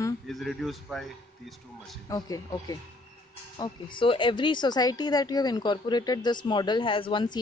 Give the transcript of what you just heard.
is reduced by these two machines. Okay. So every society that you have incorporated this model has one.